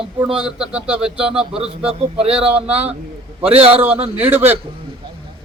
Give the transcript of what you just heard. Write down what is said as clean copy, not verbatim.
ಸಂಪೂರ್ಣವಾಗಿರ್ತಕ್ಕಂಥ ವೆಚ್ಚವನ್ನು ಭರಿಸಬೇಕು, ಪರಿಹಾರವನ್ನು ನೀಡಬೇಕು.